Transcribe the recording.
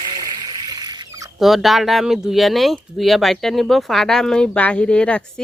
তো ডালটা আমি ধুইয়া নেই, ধুইয়া বাইটা নিব। ফাটা আমি বাহিরে রাখছি।